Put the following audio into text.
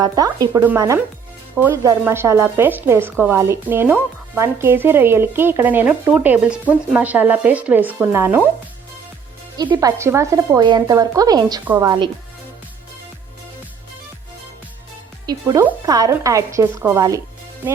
తర్వాత ఇప్పుడు మనం హోల్ గరం మసాలా పేస్ట్ వేసుకోవాలి. నేను 1 కేజీ రొయ్యలకి ఇక్కడ నేను 2 టేబుల్ స్పూన్స్ మసాలా పేస్ట్ వేసుకున్నాను. ఇది పచ్చివాసన పోయేంత వరకు వేయించుకోవాలి. ఇప్పుడు కారం యాడ్ చేసుకోవాలి.